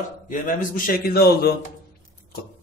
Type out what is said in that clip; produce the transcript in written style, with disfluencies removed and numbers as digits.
Yemeğimiz bu şekilde oldu.